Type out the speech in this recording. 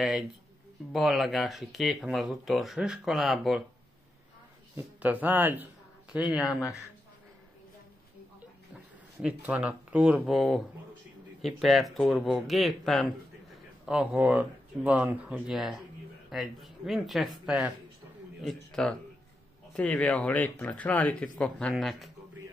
Egy ballagási képem az utolsó iskolából. Itt az ágy, kényelmes. Itt van a turbo, hiperturbo gépem, ahol van ugye egy Winchester, itt a tévé, ahol éppen a családi titkok mennek.